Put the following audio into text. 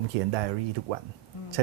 เขียนไดอารี่ทุกวัน